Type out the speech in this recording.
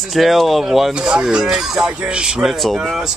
Scale of 1 to schnitzeled.